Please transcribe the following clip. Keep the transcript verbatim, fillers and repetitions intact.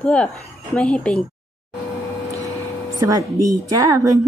พื่อไม่ให้เป็น สวัสดีจ้าเพื่อน